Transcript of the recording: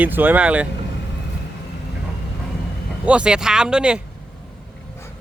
สวยมากเลย โอ้เสียไทม์ด้วยนี่